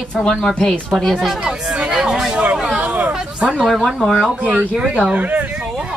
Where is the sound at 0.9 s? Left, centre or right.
Centre.